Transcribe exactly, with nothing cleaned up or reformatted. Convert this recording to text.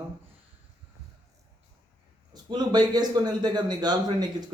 స్కూల్కి బైక్ వేసుకొని వెళ్తే కదా నీ గర్ల్ ఫ్రెండ్ ఎక్కించుకో.